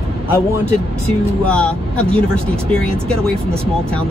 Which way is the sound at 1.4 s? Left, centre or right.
Centre.